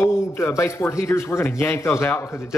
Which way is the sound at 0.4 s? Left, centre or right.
Left.